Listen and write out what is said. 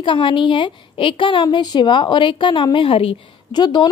कहानी है। एक का नाम है शिवा और एक का नाम है हरि, जो दोनों।